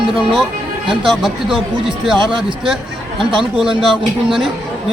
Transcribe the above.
మందిరంలో ఎంత భక్తితో పూజిస్తే ఆరాధిస్తే అంత అనుకూలంగా ఉంటుందని.